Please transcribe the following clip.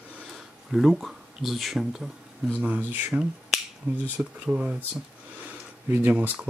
Люк зачем-то. Не знаю зачем. Он здесь открывается. Видимо, склад.